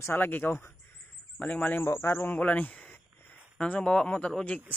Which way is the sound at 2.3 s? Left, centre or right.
Left.